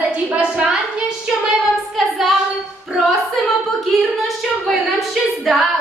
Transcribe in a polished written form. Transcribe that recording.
За ті бажання, що ми вам сказали, просимо покірно, щоб ви нам щось дали.